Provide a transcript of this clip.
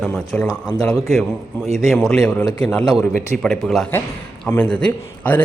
நம்ம சொல்லலாம். அந்த அளவுக்கு இதய முரளி அவர்களுக்கு நல்ல ஒரு வெற்றி படைப்புகளாக அமைந்தது. அதில்.